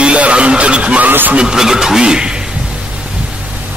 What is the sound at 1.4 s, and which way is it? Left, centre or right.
Speech, centre.